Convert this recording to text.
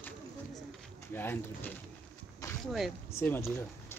Ya, ndiri. Sei madhira?